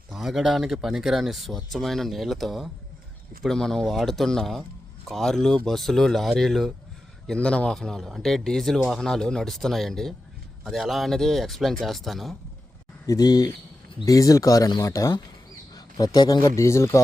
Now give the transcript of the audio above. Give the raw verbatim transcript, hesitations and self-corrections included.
తాగడానికి పనికిరాని స్వచ్ఛమైన నీళ్ళతో ఇప్పుడు మనం వాడుతున్న కార్లు, బస్సులు, లారీలు, ఇంధన వాహనాలు అంటే డీజిల్ వాహనాలు నడుస్తున్నాయండి. అది ఎలా అనేది ఎక్స్ప్లెయిన్ చేస్తాను. ఇది డీజిల్ కార్ అనమాట. ప్రత్యేకంగా డీజిల్ కార్.